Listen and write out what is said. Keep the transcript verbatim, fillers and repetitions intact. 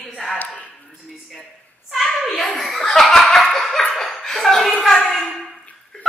Ko sa ate, si Miss Kat, sa ate mo yan. Sabi ni Catherine,